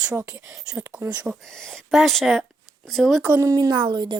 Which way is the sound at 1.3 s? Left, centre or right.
Centre.